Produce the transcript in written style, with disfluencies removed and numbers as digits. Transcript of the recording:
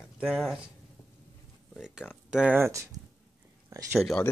Got that. We got that. I showed y'all this.